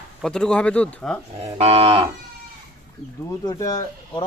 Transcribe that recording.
কতটুকু হবে দুধ? হ্যাঁ, দুধ ওটা ওরা।